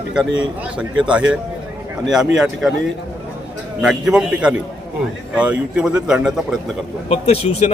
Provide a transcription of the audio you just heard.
ठिकाणी संकेत आहे आणि आम्ही या ठिकाणी मॅक्झिमम ठिकाणी युतीमध्येच लढण्याचा प्रयत्न करतो. फक्त शिवसेना.